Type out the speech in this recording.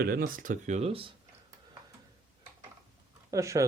Nasıl takıyoruz? Aşağı.